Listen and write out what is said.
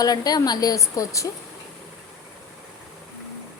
కావాలంటే మళ్ళీ వేసుకోవచ్చు.